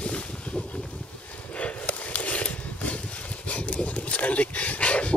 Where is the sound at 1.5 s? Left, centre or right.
Left.